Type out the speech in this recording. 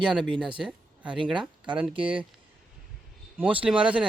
ઇન્ડિયાના બીના છે આ રીંગણા, કારણ કે મોસ્ટલી મારા છે ને.